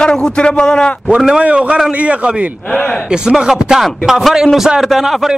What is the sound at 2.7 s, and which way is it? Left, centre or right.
Speech, centre.